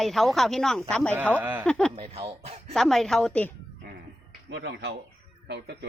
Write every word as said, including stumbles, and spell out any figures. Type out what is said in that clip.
เถาค่ะพี่น้องสามใบเถา เออ ใบเทา สามใบเถาติ อืมบ่ต้องเท่าเท่าแตตัว